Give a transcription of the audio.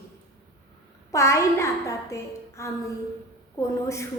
পাই না তাতে আমি কোনো।